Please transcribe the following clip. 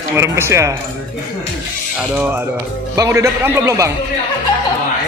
Merembes ya. Aduh, aduh. Bang udah dapet amplop belum, Bang?